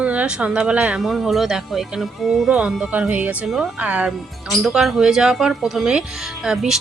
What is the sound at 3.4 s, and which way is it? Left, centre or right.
Speech, centre.